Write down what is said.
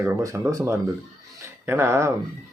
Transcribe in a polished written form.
எனக்கு ரொம்ப சந்தோஷமாக இருந்தது. ஏன்னா